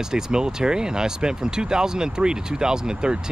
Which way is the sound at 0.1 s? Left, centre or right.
Centre.